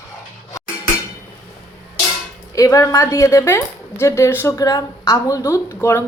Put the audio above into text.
এবার মা দিয়ে দেবে যে 150 গ্রাম আমুল দুধ গরম।